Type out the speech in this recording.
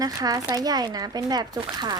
นะคะไซส์ใหญ่นะ เป็นแบบจุกขา